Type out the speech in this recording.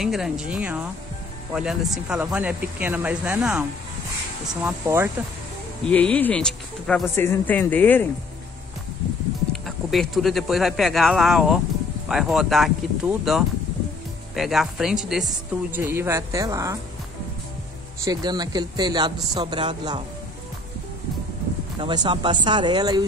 Grandinha, ó. Olhando assim, fala, Vânia, é pequena, mas não é não. Essa é uma porta. E aí, gente, pra vocês entenderem, a cobertura depois vai pegar lá, ó. Vai rodar aqui tudo, ó. Pegar a frente desse estúdio aí, vai até lá. Chegando naquele telhado do sobrado lá, ó. Então vai ser uma passarela e o